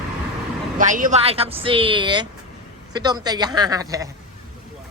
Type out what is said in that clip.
ไหววายคำสี คือดมแต่ยาแท้